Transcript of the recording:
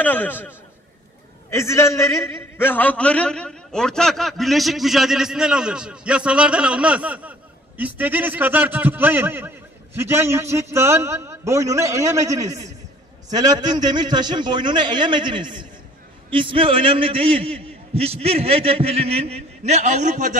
Alır. Ezilenlerin ve halkların ortak birleşik mücadelesinden alır. Yasalardan almaz. İstediğiniz kadar tutuklayın. Figen Yüksekdağ'ın boynunu eğemediniz. Selahattin Demirtaş'ın boynunu eğemediniz. İsmi önemli değil. Hiçbir HDP'linin ne Avrupa'da